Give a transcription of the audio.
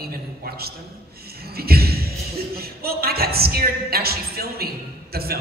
Even watch them. Because, well, I got scared actually filming the film.